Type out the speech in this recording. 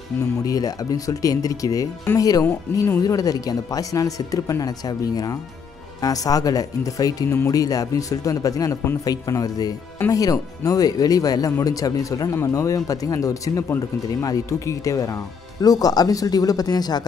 இன்னும் முடியல அப்படின்னு சொல்லிட்டு எந்திரிக்குது. நம்ம ஹீரோவும் நீ இன்னும் உயிரோட தான் இருக்கியா, அந்த பாய்சனால செத்துருப்பேன்னு நினச்சேன் அப்படிங்கிறான். நான் சாகலை, இந்த ஃபைட் இன்னும் முடியல அப்படின்னு சொல்லிட்டு வந்து பார்த்தீங்கன்னா அந்த பொண்ணு ஃபைட் பண்ண வருது. நம்ம ஹீரோ நோவே வெளியே வா, எல்லாம் முடிஞ்சு அப்படின்னு சொல்கிறான். நம்ம நோவேவும் பார்த்தீங்கன்னா அந்த ஒரு சின்ன பொண்ணு இருக்கும் தெரியுமா, அதை தூக்கிக்கிட்டே வரான். லூக்கா அப்படின்னு சொல்லிட்டு இவ்வளோ பார்த்தீங்கன்னா ஷாக்.